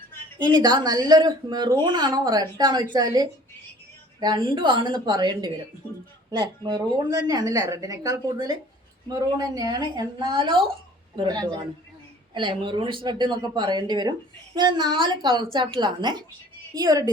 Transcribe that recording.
ഇനി ഇതാ നല്ലൊരു മെറൂൺ ആണോ റെഡ് ആണോ വെച്ചാൽ രണ്ടും ആണെന്ന് പറയേണ്ടി വരും അല്ലേ? മെറൂൺ തന്നെയാണ് അല്ലേ? റെഡിനേക്കാൾ കൂടുതൽ മെറൂൺ തന്നെയാണ്. എന്നാലോ റെഡുമാണ് അല്ലേ? മെറൂണിഷ് റെഡ് എന്നൊക്കെ പറയേണ്ടി വരും. ഇങ്ങനെ നാല് കളർ ചാർട്ടിലാണ് ഈ ഒരു.